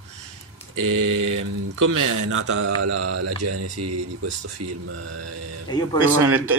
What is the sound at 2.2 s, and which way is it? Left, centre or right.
Mantra, right.